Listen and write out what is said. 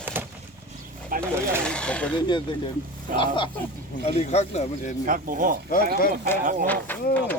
ເຂົ້າໄປໃນເຮືອນຈັ່ງເຫັນ. อันนี้คักเนอะ มันเห็น คักบ่พ่อ คัก คัก คักเนาะ เออ